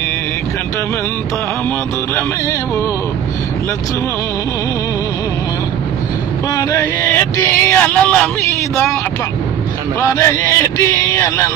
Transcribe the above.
కంఠమెంత మధురమేవో లచ్చుమమ్మ, పరయేటి అలల మీద అట్లా పరయేటి అలల.